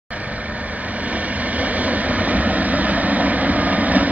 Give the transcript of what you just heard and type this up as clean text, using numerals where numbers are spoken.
(no speech)